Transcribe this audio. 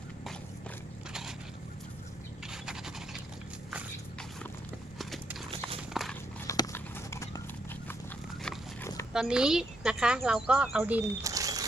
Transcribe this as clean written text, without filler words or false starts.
ตอนนี้นะคะเราก็เอาดิน